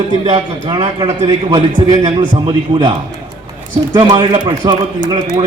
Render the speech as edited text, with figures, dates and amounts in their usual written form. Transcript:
ആ കാണാക്കടത്തിലേക്ക് വലിച്ചെറിയാൻ ഞങ്ങൾ സമ്മതിക്കൂല. ശക്തമായുള്ള പ്രക്ഷോഭത്തിൽ നിങ്ങളെ കൂടെ.